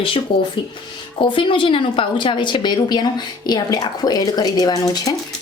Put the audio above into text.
કોફીનું જે નાનું પાઉચ આવે છે 2 રૂપિયાનું, એ આપણે આખું એડ કરી દેવાનું છે.